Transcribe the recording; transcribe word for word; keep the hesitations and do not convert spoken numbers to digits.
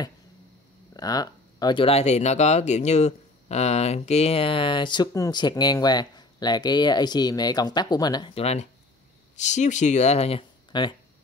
Đó, ở chỗ đây thì nó có kiểu như à, cái xuất xẹt ngang qua là cái a xê mà công tắc của mình á, chỗ này này, xíu xíu chỗ đây thôi nha. Đây.